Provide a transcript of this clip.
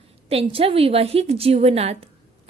त्यांच्या वैवाहिक जीवनात.